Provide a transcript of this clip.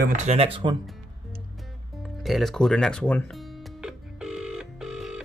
Moving to the next one. Okay, let's call the next one.